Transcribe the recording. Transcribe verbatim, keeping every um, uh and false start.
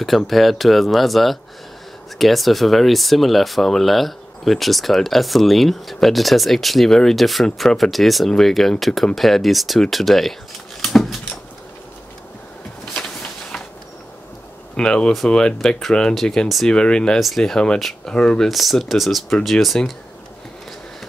Compared to another gas with a very similar formula, which is called ethylene, but it has actually very different properties, and we're going to compare these two today. Now with a white background you can see very nicely how much horrible soot this is producing.